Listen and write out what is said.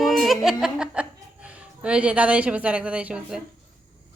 ওই যে দাদা এসে বসে, আরেক দাদা এসে বসে।